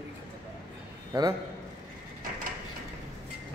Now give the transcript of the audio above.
है ना।